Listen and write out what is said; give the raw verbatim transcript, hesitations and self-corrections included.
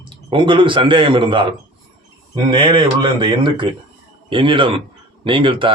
உங்களுக்கு சந்தேகம் இருந்தால் மேலே உள்ள இந்த எண்ணுக்கு என்னிடம் நீங்கள் த.